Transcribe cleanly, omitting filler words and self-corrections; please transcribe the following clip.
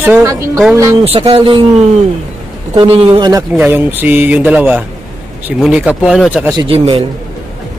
So, kung sakaling kukunin niyo yung anak niya, yung dalawa, si Monica po ano, at saka si Jimel.